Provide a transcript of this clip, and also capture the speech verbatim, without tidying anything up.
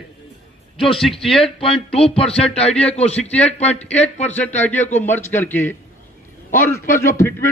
जो अड़सठ पॉइंट दो percent I D A को, अड़सठ पॉइंट आठ percent I D A को मर्ज करके और उस पर जो फिटमेंट।